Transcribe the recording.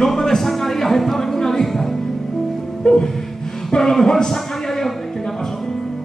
Nombre de Zacarías estaba en una lista. Pero a lo mejor Zacarías dijo que ya pasó.